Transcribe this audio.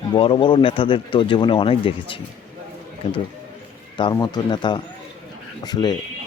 বড় বড় নেতাদের তো জীবনে অনেক দেখেছি, কিন্তু তার মতো নেতা আসলে।